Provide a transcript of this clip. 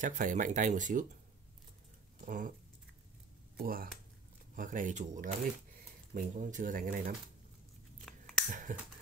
Chắc phải mạnh tay một xíu. Đó. Wow. Cái này thì chủ lắm đi, mình cũng chưa dành cái này lắm.